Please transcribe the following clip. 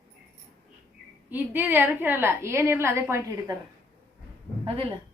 ಇದ್ದಿದ್ದು ಯಾರು ಕೇಳಲ್ಲ, ಏನಿರಲ್ಲ ಅದೇ ಪಾಯಿಂಟ್ ಹಿಡಿತಾರ, ಹೌದಿಲ್ಲ?